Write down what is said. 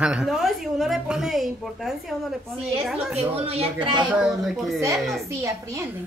No, si uno le pone importancia, uno le pone Si es lo que uno ya trae por serlo, sí aprenden.